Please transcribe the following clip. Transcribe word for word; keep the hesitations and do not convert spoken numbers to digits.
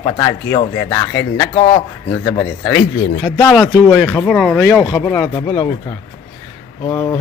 هسپتال کې یو ځای داخل نه کو، نو زه به دې سړی زوی نه. دا راته ووایه خبره وره، یو خبره راته بله وکړه.